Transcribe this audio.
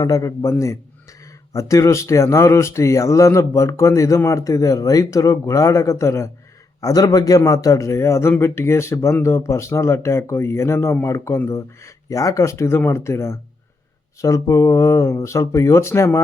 ಕರ್ನಾಟಕಕ್ಕೆ ಬನ್ನಿ. ಅತಿವೃಷ್ಟಿ, ಅನಾವೃಷ್ಟಿ ಎಲ್ಲನೂ ಬಡ್ಕೊಂಡು ಇದು ಮಾಡ್ತಿದೆ, ರೈತರು ಗೋಳಾಡಕತ್ತಾರ. ಅದ್ರ ಬಗ್ಗೆ ಮಾತಾಡ್ರಿ. ಅದನ್ನು ಬಿಟ್ಟು ಗೇಸಿ ಬಂದು ಪರ್ಸ್ನಲ್ ಅಟ್ಯಾಕು ಏನೇನೋ ಮಾಡ್ಕೊಂಡು ಯಾಕಷ್ಟು ಇದು ಮಾಡ್ತೀರಾ? ಸ್ವಲ್ಪ ಸ್ವಲ್ಪ ಯೋಚನೆ.